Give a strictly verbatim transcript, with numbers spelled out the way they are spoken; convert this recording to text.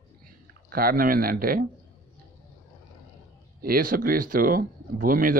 కారణం ఏంటంటే, యేసుక్రీస్తు భూమి మీద.